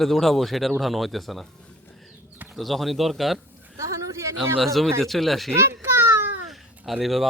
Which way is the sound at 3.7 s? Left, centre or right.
Right.